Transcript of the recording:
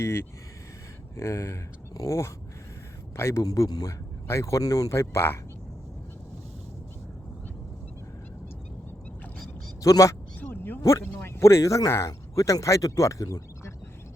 เออโอ้ ไผบึมบึมวะไผคนนี่มันไผป่า สุดปะ สูนอยู่ พุด กันหน่อย พูดอยู่ทั้งหน้าคือจังไผจวดๆขึ้นพุ่น